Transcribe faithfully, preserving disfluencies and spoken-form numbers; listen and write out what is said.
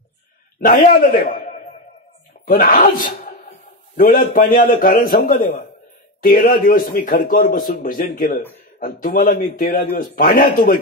नाही आलं देवा. पण आज डोळ्यात पाणी आलं, कारण सांगू का देवा? तेरा दिवस मी खडकावर बसून भजन केलं आणि तुम्हाला मी तेरा दिवस पाण्यात उभं.